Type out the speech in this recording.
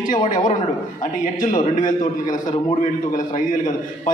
వాడు ఎవరు ఉండడు. అంటే ఎడ్జ్ల్లో 2000 తోటలు గెలుస్తారు, 3000తో గెలుస్తారు, 5000 కాదు.